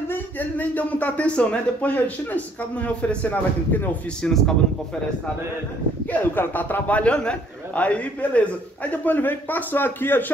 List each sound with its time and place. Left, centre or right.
0.1 s speech: left
4.2 s a man's voice: centre
6.1 s a man's voice: left